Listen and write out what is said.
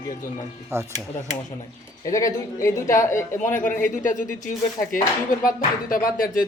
এর জন্য আর কি। আচ্ছা। ওটা সমস্যা নাই। এই জায়গায় এই দুইটা মনে করেন এই দুইটা যদি টিউবের থাকে, টিউবের বাদ বাকি দুইটা বাদ দেওয়ার যে।